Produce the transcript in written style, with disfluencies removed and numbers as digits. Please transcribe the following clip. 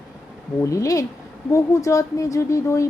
বলিলেন, বহু যত্নে যদি দই।